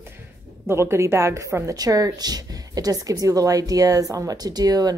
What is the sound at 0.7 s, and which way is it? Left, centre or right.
A woman's voice, right.